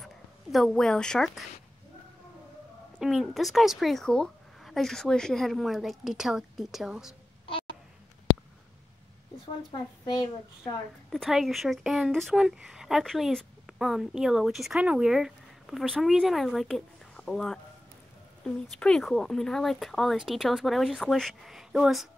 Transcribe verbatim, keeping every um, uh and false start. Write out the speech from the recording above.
The whale shark. I mean, this guy's pretty cool. I just wish it had more like detailed details. This one's my favorite shark. The tiger shark, and this one actually is um yellow, which is kind of weird, but for some reason I like it a lot. I mean, it's pretty cool. I mean, I like all its details, but I just wish it was